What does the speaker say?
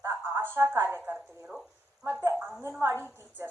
ಆಶಾ ಕಾರ್ಯಕರ್ತೆಯರು ಮತ್ತು ಅಂಗನವಾಡಿ ಟೀಚರ್ಸ್.